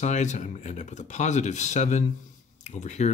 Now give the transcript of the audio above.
Sides, I'm going to end up with a positive 7. Over here,